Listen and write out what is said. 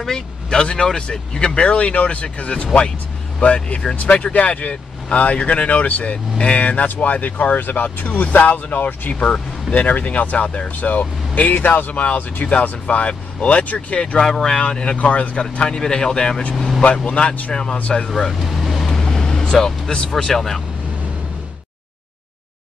Of me doesn't notice it. You can barely notice it because it's white. But if you're Inspector Gadget, you're going to notice it. And that's why the car is about $2,000 cheaper than everything else out there. So 80,000 miles in 2005. Let your kid drive around in a car that's got a tiny bit of hail damage, but will not strand him on the side of the road. So this is for sale now.